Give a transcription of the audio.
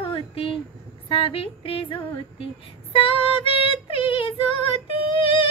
Jyoti Savitri Jyoti Savitri Jyoti.